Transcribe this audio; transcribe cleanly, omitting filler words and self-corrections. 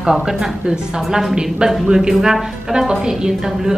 Có cân nặng từ 65 đến 70 kg, các bác có thể yên tâm lựa.